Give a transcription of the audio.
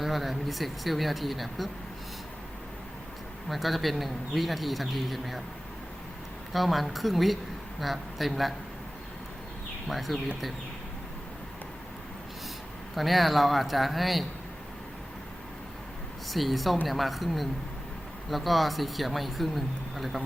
เรียกว่าอะไร millisec เสี้ยววินาทีเนี่ยปึ๊บ มันก็จะเป็น1วินาทีทันทีเห็นไหมครับ ก็ประมาณครึ่งวินะครับ เต็มแล้ว มาครึ่งวิเต็ม ตอนนี้เราอาจจะให้ สีส้มเนี่ยมาครึ่งหนึ่ง แล้วก็สีเขียวมาอีกครึ่งหนึ่งอะไรประมาณ